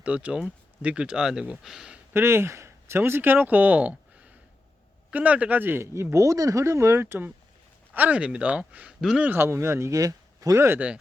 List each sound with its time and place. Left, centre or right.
0.0 s speech: centre
2.1 s speech: right
7.9 s speech: centre
9.3 s speech: right